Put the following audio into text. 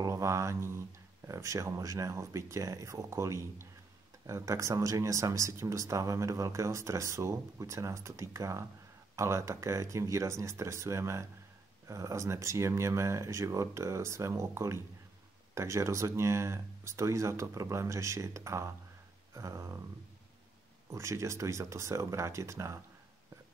Kontrolování všeho možného v bytě i v okolí, tak samozřejmě sami se tím dostáváme do velkého stresu, pokud se nás to týká, ale také tím výrazně stresujeme a znepříjemňujeme život svému okolí. Takže rozhodně stojí za to problém řešit a určitě stojí za to se obrátit na